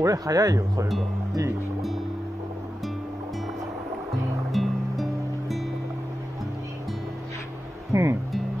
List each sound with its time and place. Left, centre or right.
0.0 s speech: right
4.1 s music: centre
7.9 s music: right